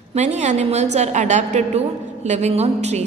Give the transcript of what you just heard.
Many animals are adapted to living on trees.